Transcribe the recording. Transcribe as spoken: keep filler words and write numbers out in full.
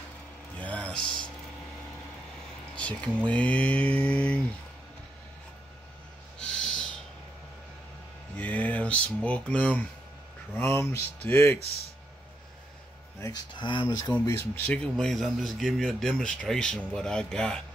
Yes. Chicken wings. Yeah, I'm smoking them. Drumsticks. Next time it's gonna be some chicken wings. I'm just giving you a demonstration of what I got.